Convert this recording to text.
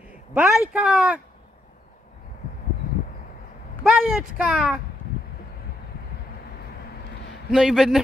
Bajka! Bajeczka! No i będę